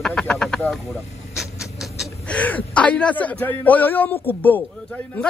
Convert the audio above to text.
Kyabadde akola. Alina oyo y'omu ku bo. Nga.